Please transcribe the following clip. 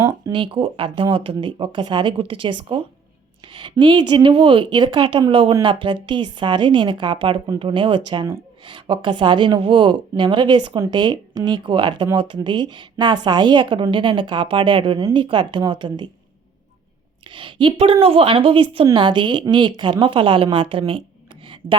నీకు అర్థమవుతుంది. ఒక్కసారి గుర్తు చేసుకో. నువ్వు ఇరకాటంలో ఉన్న ప్రతిసారి నేను కాపాడుకుంటూనే వచ్చాను. ఒక్కసారి నువ్వు నెమరు వేసుకుంటే నీకు అర్థమవుతుంది, నా సాయి అక్కడుండి నన్ను కాపాడాడు అని నీకు అర్థమవుతుంది. ఇప్పుడు నువ్వు అనుభవిస్తున్నది నీ కర్మఫలాలు మాత్రమే.